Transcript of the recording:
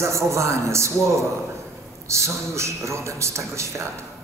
Zachowanie, słowa są już rodem z tego świata.